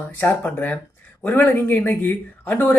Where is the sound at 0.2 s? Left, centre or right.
Left.